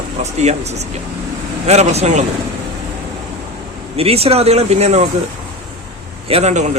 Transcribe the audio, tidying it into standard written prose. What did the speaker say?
Trust ചെയ്യാം, വിശ്വസിക്കാം, വേറെ പ്രശ്നങ്ങളൊന്നും. നിരീശ്വരവാദികളെ പിന്നെ നമുക്ക് ഏതാണ്ട് കൊണ്ട്.